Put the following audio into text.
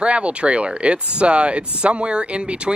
Travel trailer. It's somewhere in between.